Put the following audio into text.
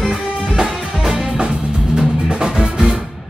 (no speech)